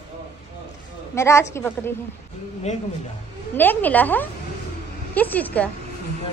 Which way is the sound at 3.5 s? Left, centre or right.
Centre.